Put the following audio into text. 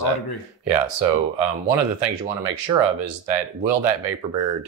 I would agree. Yeah, so one of the things you want to make sure of is that will that vapor barrier